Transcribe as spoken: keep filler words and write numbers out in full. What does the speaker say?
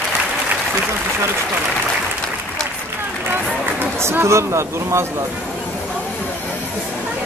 İstiyorsan dışarı çıkalım. Sıkılırlar, durmazlar.